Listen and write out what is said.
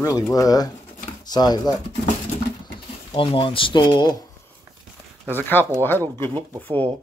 Really were. So that online store, there's a couple, I had a good look before.